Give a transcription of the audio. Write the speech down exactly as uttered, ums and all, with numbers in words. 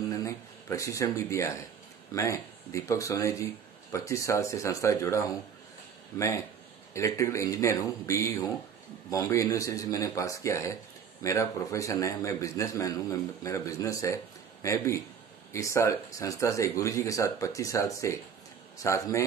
उन्होंने प्रशिक्षण भी दिया है। मैं दीपक सोने जी पच्चीस साल से संस्था जुड़ा हूँ। मैं इलेक्ट्रिकल इंजीनियर हूँ, बीई हूँ, बॉम्बे यूनिवर्सिटी से मैंने पास किया है। मेरा प्रोफेशन है, मैं बिजनेसमैन हूँ, मैं, मेरा बिजनेस है। मैं भी इस साल संस्था से गुरुजी के साथ पच्चीस साल से साथ में।